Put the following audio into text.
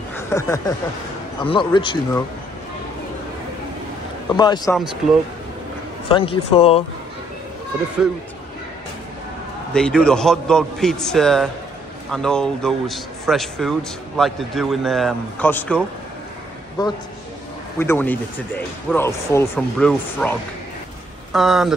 I'm not rich, you know. Bye-bye, Sam's Club. Thank you for the food. They do the hot dog pizza and all those fresh foods like they do in Costco. But we don't need it today. We're all full from Blue Frog. And the